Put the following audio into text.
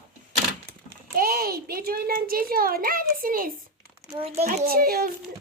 Hey Beco ile Ceco, neredesiniz? Buradayız. Açıyoruz.